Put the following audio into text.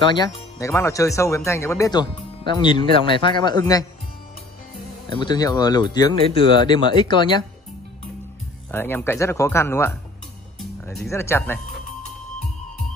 Các bác nhé. Đấy, các bác nào chơi sâu với âm thanh thì các bác biết rồi. Các bác nhìn cái dòng này phát các bác ưng ngay. Đấy, một thương hiệu nổi tiếng đến từ DMX các bác nhé. Đấy, anh em cậy rất là khó khăn đúng không ạ? Đấy, dính rất là chặt này.